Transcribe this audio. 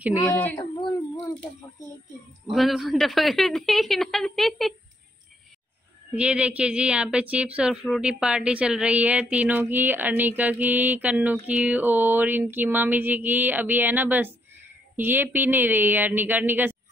तो बूंद बूंद पकड़ी थी, बूंद बूंद पकड़ी थी। ये देखिए जी, यहाँ पे चिप्स और फ्रूटी पार्टी चल रही है तीनों की, अर्निका की, कन्नू की और इनकी मामी जी की। अभी है ना बस ये पी नहीं रही है अर्निका। अर्निका।